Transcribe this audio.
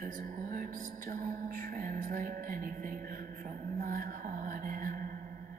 'Cause words don't translate anything from my heart, and